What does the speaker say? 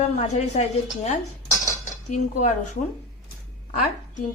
মাঝারি সাইজের পেঁয়াজ, 3 কোয়া রসুন আর 3।